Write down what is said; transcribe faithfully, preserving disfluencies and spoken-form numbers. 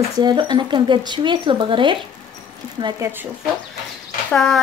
ديالو. أنا كنقاد شوية البغرير كيف ما كتشوفوا. ف.